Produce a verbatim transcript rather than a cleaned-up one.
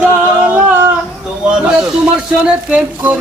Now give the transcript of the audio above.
তোমার তোমার সনে প্রেম করি।